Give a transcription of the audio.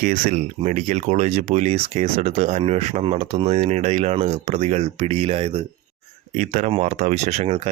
കേസിൽ medical college police കേസെടുത്ത് അന്വേഷണം നടത്തുന്നതിനിടയിലാണ് പ്രതികൾ പിടിയിലായത്. ഇത്തരം വാർത്താവിശേഷങ്ങൾക്കായി.